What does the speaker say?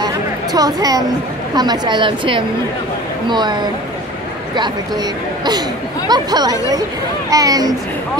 Told him how much I loved him more graphically, but politely, and he